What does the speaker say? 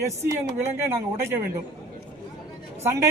SC என்னும் விலங்கை நாங்கள் உடைக்க வேண்டும். சண்டை.